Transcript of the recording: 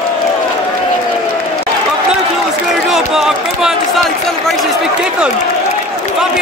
I've no clue what's going on, but from my understanding, celebration has been given.